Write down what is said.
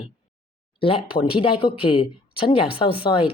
และผลที่ได้ก็คือ ฉันอยากเศร้าสร้อย